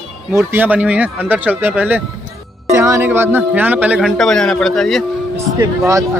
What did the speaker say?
मूर्तियां बनी हुई हैं, अंदर चलते हैं पहले। यहाँ आने के बाद ना यहाँ ना पहले घंटा बजाना पड़ता है ये, इसके बाद।